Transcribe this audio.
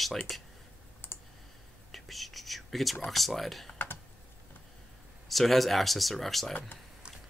Like, it gets Rock Slide. So it has access to Rock Slide.